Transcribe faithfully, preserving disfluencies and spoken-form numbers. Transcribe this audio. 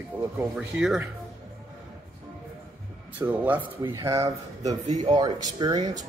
Take a look over here. To the left, we have the V R experience.